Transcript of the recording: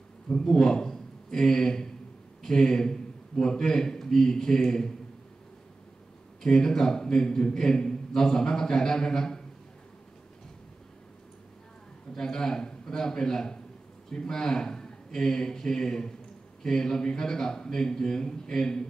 ผลบวก A K บวกด้วย B K K เท่ากับ1ถึง n เราสามารถกระจายได้ไหมครับ กระจายได้ก็ได้เป็นอะไรซิกมา A K K เรามีค่าเท่ากับ1ถึง n.